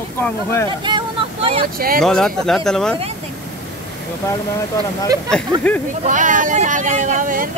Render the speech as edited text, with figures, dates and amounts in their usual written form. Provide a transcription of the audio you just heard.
¿Cómo fue? No, levántalo más. Lo que pasa es que me van a todas las nalgas. ¿Cuál nalga le va a ver?